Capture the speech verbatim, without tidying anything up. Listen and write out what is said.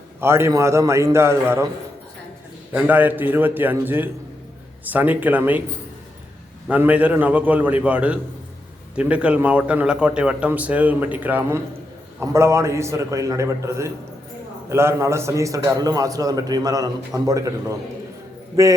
ஆடி மாதம் ஐந்தாவது வாரம் ரெண்டாயிரத்தி இருபத்தி அஞ்சு சனிக்கிழமை நன்மை தரும் நவகோள் வழிபாடு திண்டுக்கல் மாவட்டம் நிலக்கோட்டை வட்டம் சேவுகம்பட்டி கிராமம் அம்பலவான ஈஸ்வரர் கோயில் நடைபெற்றது. எல்லாரும் நல்ல சனீஸ்வரருடைய அருளும் ஆசீர்வாதம் பெற்று அன்போடு கேட்டுக்கிறோம்.